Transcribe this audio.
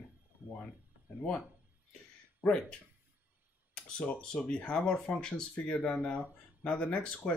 1, and 1. Great. So we have our functions figured out now. Now the next question.